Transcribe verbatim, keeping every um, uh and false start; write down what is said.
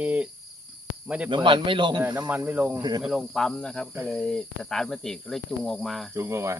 ไม่ได้เปิด น้ำมันไม่ลง เออน้ำมันไม่ลง ไม่ลงปั๊มนะครับ ก็เลยสตาร์ทไม่ติดก็เลยจูงออกมา จูงออกมา